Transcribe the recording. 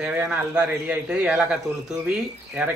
தேவையான அல்வா ரெடி ஆகிட்டு ஏலக்காய் தூள் தூவி இறக்கி.